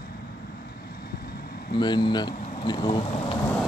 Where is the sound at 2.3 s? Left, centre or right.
Left.